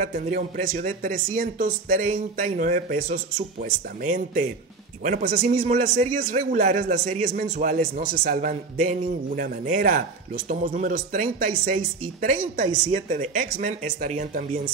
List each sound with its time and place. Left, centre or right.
0.0 s speech: right